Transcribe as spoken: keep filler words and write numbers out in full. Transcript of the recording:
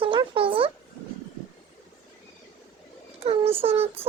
ছিল ফ্রিজে, তো মিশিয়ে নিচ্ছি।